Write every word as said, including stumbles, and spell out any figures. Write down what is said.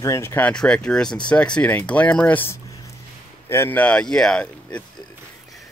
Drainage contractor isn't sexy, it ain't glamorous, and uh, yeah, it,